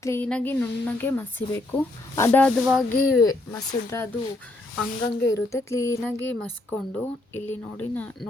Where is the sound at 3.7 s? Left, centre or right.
Centre.